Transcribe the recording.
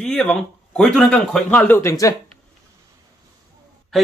Viau ang. Khawi tun kan khawih nghal deuh teng che.